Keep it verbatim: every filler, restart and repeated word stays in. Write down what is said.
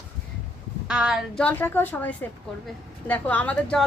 আর জলটাকেও সবাই সেভ করবে। দেখো আমাদের জল।